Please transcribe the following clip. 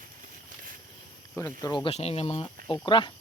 Ito, nagturugas na ini ng mga okra.